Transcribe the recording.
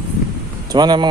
Cuman emang